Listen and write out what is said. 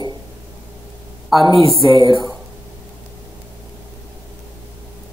Amizero.